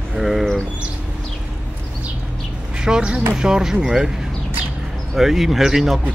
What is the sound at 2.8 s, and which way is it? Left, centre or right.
Speech, centre.